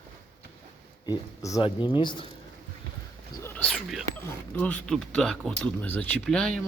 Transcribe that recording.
І задній міст. Зараз, щоб я мав доступ. Так, отут ми зачіпляємо.